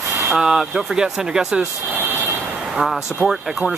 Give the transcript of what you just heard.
Don't forget, send your guesses. support@corner.